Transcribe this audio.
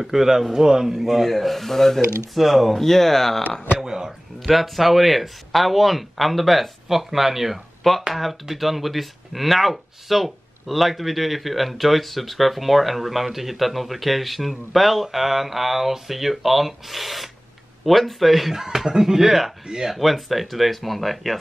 Could have won, but Yeah, but I didn't, so. Yeah. Here we are. That's how it is. I won. I'm the best. Fuck Man U. But I have to be done with this now. So, like the video if you enjoyed, subscribe for more, and remember to hit that notification bell, and I'll see you on Wednesday. Yeah. Yeah. Wednesday. Today's Monday. Yes.